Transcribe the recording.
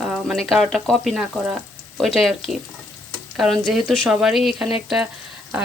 মানে কারোটা কপি না করা, ওইটাই আর কি। কারণ যেহেতু সবারই এখানে একটা